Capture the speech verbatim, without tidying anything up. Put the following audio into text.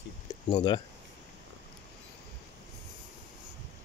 Ну да.